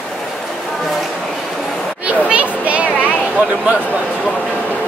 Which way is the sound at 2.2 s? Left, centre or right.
Right.